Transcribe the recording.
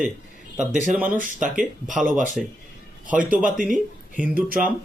তার দেশের মানুষ তাকে ভালোবাসে। হয়তোবা তিনি হিন্দু ট্রাম্প।